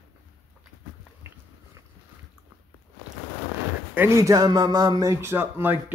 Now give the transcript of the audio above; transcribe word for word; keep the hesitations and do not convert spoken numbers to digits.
Anytime my mom makes something like